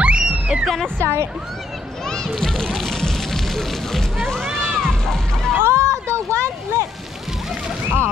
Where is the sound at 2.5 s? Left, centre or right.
Centre.